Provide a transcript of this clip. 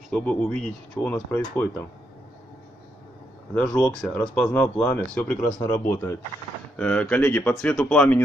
Чтобы увидеть, что у нас происходит там. Зажегся, распознал пламя, все прекрасно работает. Коллеги, по цвету пламени.